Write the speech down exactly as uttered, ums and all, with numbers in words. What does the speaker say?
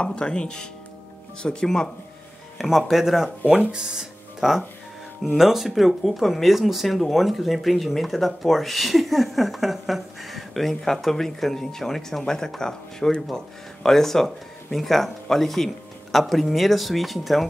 Tá, gente? Isso aqui é uma, é uma pedra ônix, tá? Não se preocupa, mesmo sendo ônix, o empreendimento é da Porsche. Vem cá, tô brincando, gente. A Onix é um baita carro, show de bola. Olha só, vem cá, olha aqui. A primeira suíte, então,